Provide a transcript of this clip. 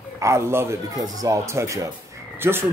I love it because it's all touch up. Just